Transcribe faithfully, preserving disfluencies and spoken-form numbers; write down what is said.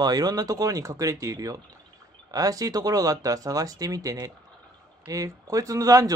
はいろんなところに隠れているよ。怪しいところがあったら探してみてね。えー、こいつのダンジョン。